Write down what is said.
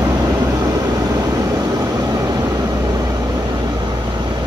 (no speech)